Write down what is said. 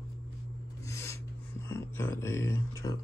Got a trap.